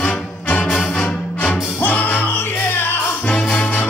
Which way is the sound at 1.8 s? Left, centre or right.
Left.